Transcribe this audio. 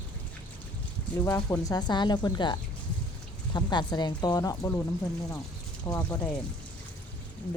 หรือว่าฝนซาๆ แล้วเพิ่นก็ทำการแสดงต่อเนาะ บ่รู้นำเพิ่นพี่น้อง เพราะว่าบ่ได้